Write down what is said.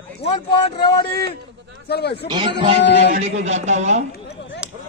1 point Rewari. चल भाई। 1 point Rewari को जाता हुआ।